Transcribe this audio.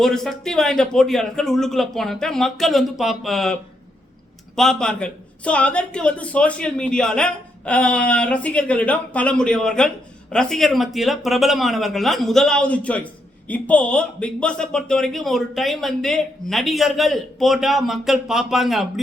ஒரு சக்தி வாய்ந்த போட்டியாளர்கள் உள்ளுக்குள்ள போனதை மக்கள் வந்து பார்ப்பார்கள். ஸோ அதற்கு வந்து சோசியல் மீடியாவில் ரசிகர்களிடம் பலமுடையவர்கள், ரசிகர் மத்தியில் பிரபலமானவர்கள் தான் முதலாவது சாய்ஸ். இப்போ பிக் பாஸை பொறுத்த வரைக்கும் ஒரு டைம் வந்து நடிகர்கள் போட்டால் மக்கள் பார்ப்பாங்க. அப்படி.